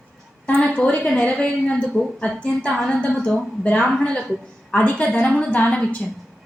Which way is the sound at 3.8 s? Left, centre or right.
Centre.